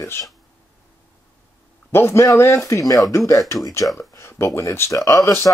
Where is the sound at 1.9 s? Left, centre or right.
Left.